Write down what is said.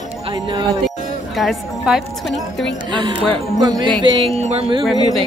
I know. Guys, 5:23 and we're moving. We're moving.